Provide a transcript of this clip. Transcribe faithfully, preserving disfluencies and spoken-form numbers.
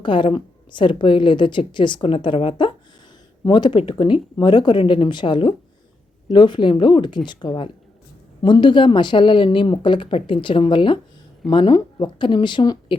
కారం సరిపోయో లేదో చెక్ చేసుకున్న తర్వాత మూత పెట్టుకుని మరొక రెండు నిమిషాలు లో ఫ్లేమ్లో ఉడికించుకోవాలి. ముందుగా మసాలాలన్నీ ముక్కలకి పట్టించడం వల్ల మనం ఒక్క నిమిషం.